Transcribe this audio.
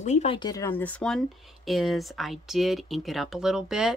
Believe I did it on this one is I did ink it up a little bit.